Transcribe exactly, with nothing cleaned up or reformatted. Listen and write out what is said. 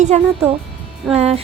জানো তো।